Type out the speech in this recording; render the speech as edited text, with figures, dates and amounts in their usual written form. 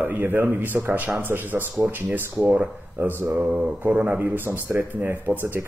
Je veľmi vysoká šanca, že sa skôr či neskôr s koronavírusom stretne v podstate.